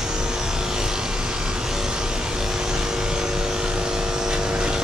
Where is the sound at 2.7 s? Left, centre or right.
Centre.